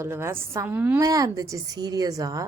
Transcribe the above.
சொல்லுவேன். செம்மையாக இருந்துச்சு சீரியஸாக.